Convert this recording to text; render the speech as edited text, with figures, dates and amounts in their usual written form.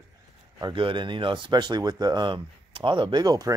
are good. And, you know, especially with the all the big old print.